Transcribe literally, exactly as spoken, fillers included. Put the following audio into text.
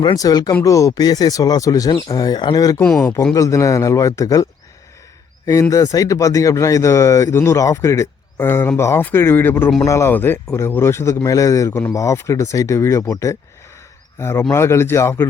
Friends, welcome to P S I Solar Solution. அனைவருக்கும் பொங்கல் தின நல்வாழ்த்துக்கள். இந்த சைட்டு பார்த்தீங்க அப்படின்னா, இது இது வந்து ஒரு ஆஃப் கிரேடு. நம்ம of grade video போட்டு ரொம்ப நாள் ஆகுது. ஒரு ஒரு வருஷத்துக்கு மேலே இருக்கும் நம்ம of grade site video போட்டு. அஹ் ரொம்ப நாள் கழித்து ஆஃப் கிரேட்.